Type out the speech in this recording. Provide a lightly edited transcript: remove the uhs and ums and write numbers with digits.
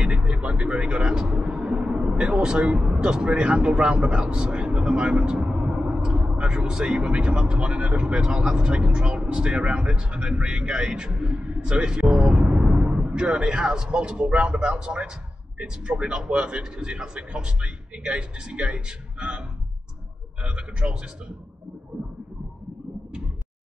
It won't be very good at. It also doesn't really handle roundabouts at the moment. As you'll see when we come up to one in a little bit, I'll have to take control and steer around it and then re-engage. So if your journey has multiple roundabouts on it, it's probably not worth it because you have to constantly engage and disengage the control system.